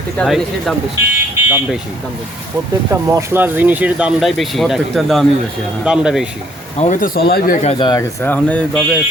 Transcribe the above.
প্রত্যেকটা জিনিসের দাম বেশি। দাম বেশি। দাম বেশি। প্রত্যেকটা মশলার জিনিসের দামটাই বেশি নাকি? প্রত্যেকটা দামই বেশি, হ্যাঁ। দামটা বেশি। আমাকে তো চলাই বেকায়দা হয়ে গেছে এখন এইভাবে।